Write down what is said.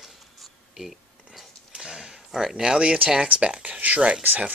8. Alright, now the attack's back. Shrikes, have